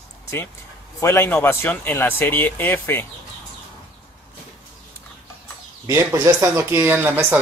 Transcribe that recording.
¿Sí? Fue la innovación en la serie F. Bien, pues ya estando aquí en la mesa.